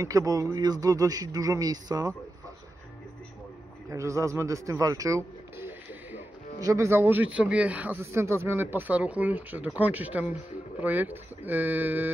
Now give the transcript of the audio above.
Bo jest dosyć dużo miejsca. Także zaraz będę z tym walczył. Żeby założyć sobie asystenta zmiany pasa ruchu, czy dokończyć ten projekt,